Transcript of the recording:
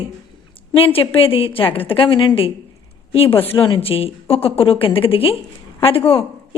నేను చెప్పేది జాగ్రత్తగా వినండి. ఈ బస్సులో నుంచి ఒక్కొక్కరు కిందకి దిగి అదిగో.